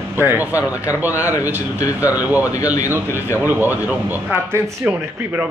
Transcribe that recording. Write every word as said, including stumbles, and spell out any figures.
Potremmo fare una carbonara, invece di utilizzare le uova di gallina utilizziamo le uova di rombo. Attenzione, qui però.